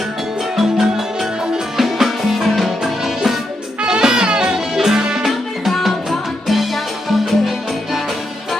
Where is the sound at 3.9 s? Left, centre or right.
Centre.